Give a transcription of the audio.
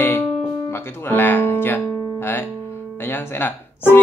và kết thúc là la, được chưa? Đấy. Đấy nhá, sẽ là si.